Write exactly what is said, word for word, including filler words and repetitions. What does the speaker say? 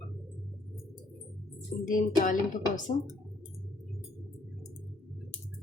దీని తాలింపు కోసం.